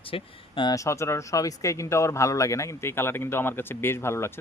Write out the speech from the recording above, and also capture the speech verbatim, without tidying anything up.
সচরাচর সব স্কাই কিন্তু আমার ভালো লাগে না, কিন্তু এই কালারটা কিন্তু আমার কাছে বেশ ভালো লাগছে।